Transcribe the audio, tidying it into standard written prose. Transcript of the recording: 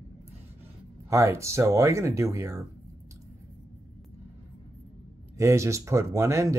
All right, so all you're gonna do here is just put one end